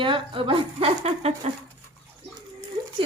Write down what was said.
เยอะเออไป